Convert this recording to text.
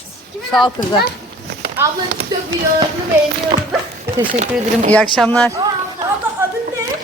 Sağ ol kızlar. Abla TikTok videolarını beğeniyoruz. Teşekkür ederim. İyi akşamlar. Abla adın ne?